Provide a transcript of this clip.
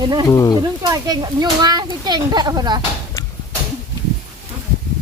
ลุงจอยเก่งยุ่งมาคือเก่งแท้เพิ่นว่า